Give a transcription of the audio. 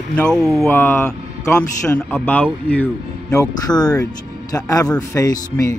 No gumption about you, no courage to ever face me.